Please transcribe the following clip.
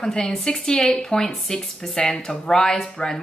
Containing 68.6% of rice bran.